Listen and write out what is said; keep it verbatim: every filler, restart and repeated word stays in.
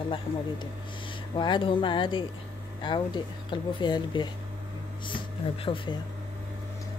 الله يرحم والديهم. وعاد هما عادي عاود قلبوا فيها البيع، ربحوا فيها.